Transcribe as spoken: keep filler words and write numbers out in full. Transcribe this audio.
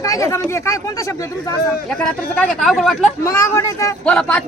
काय घेता म्हणजे काय कोणता शब्द आहे तुमचा असा? एका रात्रीचं काय घेता? अवघड वाटलं? मग अवघड नाही तर. बोला पाच.